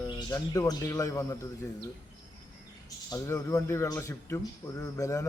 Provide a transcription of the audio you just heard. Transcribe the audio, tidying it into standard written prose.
രണ്ട് വണ്ടികളായി വന്നിട്ട് ഇത് ചെയ്തത്. അതിലൊരു വണ്ടി വെള്ള ഷിഫ്റ്റും ഒരു ബലേനോ.